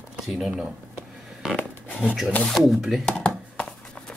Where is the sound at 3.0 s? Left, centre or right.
Centre.